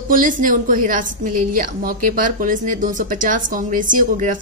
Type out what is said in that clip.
Police ने उनको हिरासत में ले लिया। मौके पर पुलिस ने 250 कांग्रेसियों को गिरफ्तार।